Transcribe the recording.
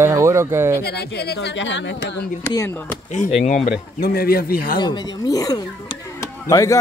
Seguro que... ¿Será que el dog ya se me está convirtiendo? En hombre. No me había fijado. Ya me dio miedo. Oiga.